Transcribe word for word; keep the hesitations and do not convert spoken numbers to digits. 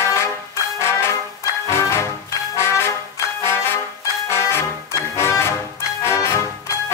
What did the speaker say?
(no speech)